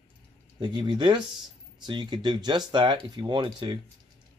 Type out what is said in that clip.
They give you this, so you could do just that if you wanted to.